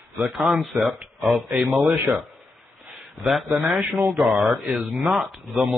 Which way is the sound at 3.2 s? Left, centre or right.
Centre.